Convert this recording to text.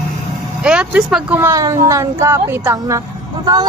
Eh, at least pag kumanan ka, pitang na. Ang pangit.